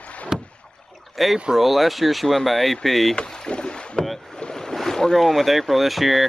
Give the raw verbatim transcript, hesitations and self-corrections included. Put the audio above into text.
April. Last year she went by A P, but we're going with April this year.